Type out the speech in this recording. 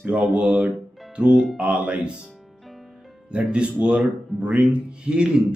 Your word through our lives. Let this word bring healing.